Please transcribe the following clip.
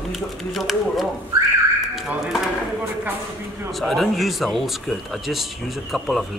These are all wrong. So I don't use the whole skirt. I just use a couple of